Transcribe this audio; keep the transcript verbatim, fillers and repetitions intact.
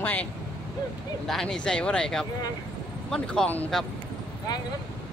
ไม่ ด่างนี่ใส่ว่าไรครับ มันคล่องครับ ทางนี้มัน